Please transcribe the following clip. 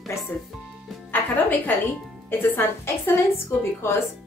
Impressive. Academically, it is an excellent school because